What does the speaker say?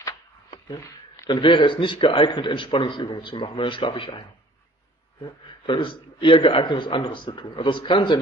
Ja, dann wäre es nicht geeignet, Entspannungsübungen zu machen, weil dann schlafe ich ein. Ja, dann ist eher geeignet, was anderes zu tun. Also es kann sein,